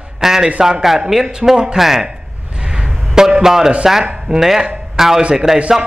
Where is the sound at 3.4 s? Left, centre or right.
Centre.